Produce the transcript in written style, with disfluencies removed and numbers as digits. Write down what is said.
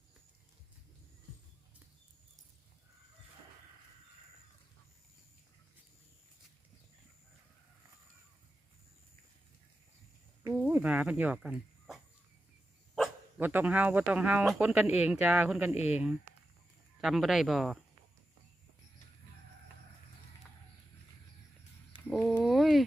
อุ้ยหมาเพันหยอกกัน บ่ต้องเฮาบ่ต้องเฮาคนกันเองจ้าคนกันเอง จำบ่ได้บ่ โอ้ย